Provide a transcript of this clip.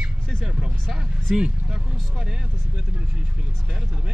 Vocês vieram pra almoçar? Sim. Tá com uns 40, 50 minutinhos de fila de espera, tudo bem?